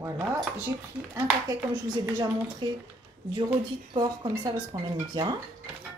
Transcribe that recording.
Voilà, j'ai pris un paquet, comme je vous ai déjà montré, du rôti de porc comme ça parce qu'on aime bien.